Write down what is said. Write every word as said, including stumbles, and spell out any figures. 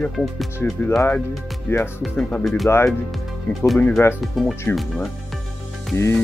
A competitividade e a sustentabilidade em todo o universo automotivo, né? E